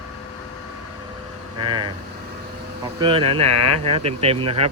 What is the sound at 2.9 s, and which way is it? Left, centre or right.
Speech, centre.